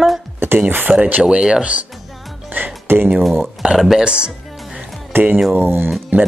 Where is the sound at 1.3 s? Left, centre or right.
Right.